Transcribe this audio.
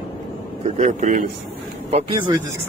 Какая прелесть. Подписывайтесь, кстати.